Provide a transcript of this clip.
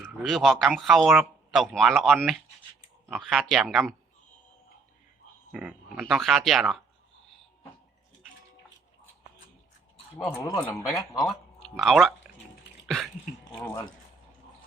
หรือผ่อกำเข้าครับ เต้าหัวละอ่อนนี่ เอาฆ่าเจื้อมกำ มันต้องฆ่าเจื้อเนาะ มาของทุกคนน่ะ ไปกะ เอาอะ เอาละ โอ้ มัน